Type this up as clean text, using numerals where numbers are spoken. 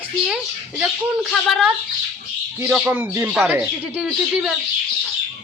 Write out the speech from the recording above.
যে কোন খাবারত কি রকম ডিম পারে? ডিমের।